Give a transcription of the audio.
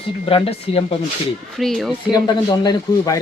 ব্র্যান্ডের সিরাম পাবেন free. Free, ওকে। সিরামটা কিন্তু অনলাইনে খুবই ভাইরাল।